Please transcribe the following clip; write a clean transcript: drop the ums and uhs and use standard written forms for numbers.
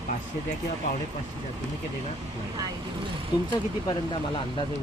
500 द्या किंवा 475 द्या, तुम्ही काही देणार नाही. तुमचं कितीपर्यंत मला अंदाजे?